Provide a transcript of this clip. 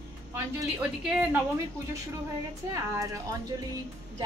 অঞ্জলি ওদিকে নবমীর পুজো শুরু হয়ে গেছে, আর অঞ্জলি।